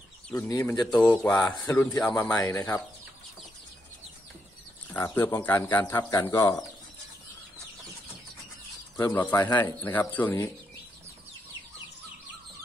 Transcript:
รุ่นนี้มันจะโตกว่ารุ่นที่เอามาใหม่นะครับ เพื่อป้องกันการทับกันก็ เพิ่มหลอดไฟให้นะครับช่วงนี้